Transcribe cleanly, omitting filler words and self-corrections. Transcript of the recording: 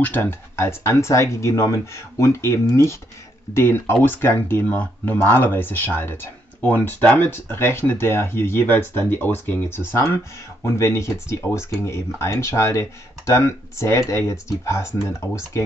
Zustand als Anzeige genommen und eben nicht den Ausgang, den man normalerweise schaltet. Und damit rechnet er hier jeweils dann die Ausgänge zusammen. Und wenn ich jetzt die Ausgänge eben einschalte, dann zählt er jetzt die passenden Ausgänge.